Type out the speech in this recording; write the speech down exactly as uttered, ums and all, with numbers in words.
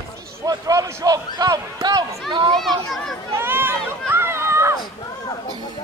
Controla o jogo, calma, calma, calma.